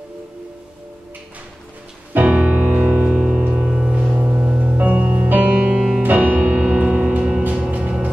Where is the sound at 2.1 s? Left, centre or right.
Right.